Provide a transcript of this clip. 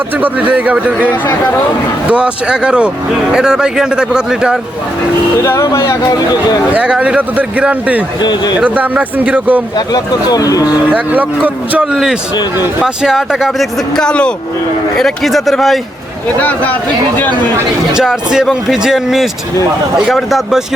পাচ্ছেন কত লিটার এই গাভিটার? 10-11। এটার ভাই গ্যারান্টি থাকবে কত লিটার? এটারও ভাই 11 লিটার। 11 লিটার তোদের গ্যারান্টি। এটার দাম রাখছেন কিরকম? 1,40,000। 1,40,000। পাশে আর টাকা আপনি দেখতেছেন কালো, এটা কি জাতের ভাই? এটা jersey Friesian. Jersey এবং ফিজিয়ান মিক্সড। এই গাভিটার দাঁত বয়স?